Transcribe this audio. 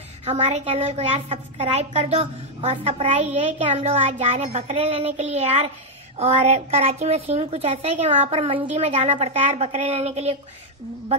हमारे चैनल को यार सब्सक्राइब कर दो। और सरप्राइज ये है कि हम लोग आज जा रहे हैं बकरे लेने के लिए यार। और कराची में सीन कुछ ऐसा है कि वहाँ पर मंडी में जाना पड़ता है यार बकरे लेने के लिए।